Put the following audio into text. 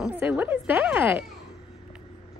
Say, what is that?